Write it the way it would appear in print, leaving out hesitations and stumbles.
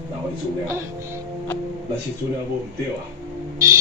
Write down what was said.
留的资料，若是资料无毋对啊。